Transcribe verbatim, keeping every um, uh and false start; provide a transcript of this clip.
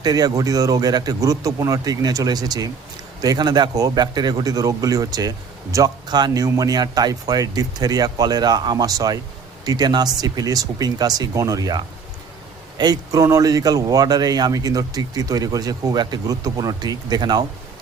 Bacteria ঘটিত রোগের একটি গুরুত্বপূর্ণ ট্রিক নিয়ে চলে এসেছি। তো এখানে দেখো, ব্যাকটেরিয়া ঘটিত রোগগুলি হচ্ছে যক্ষা, pneumonia, typhoid, diphtheria, cholera, আমাশয়, tetanus, syphilis, whooping কাশি, গনোরিয়া। এই ক্রোনোলজিক্যাল অর্ডারেই আমি কিন্তু ট্রিকটি তৈরি করেছি, খুব একটি গুরুত্বপূর্ণ ট্রিক, দেখে নাও।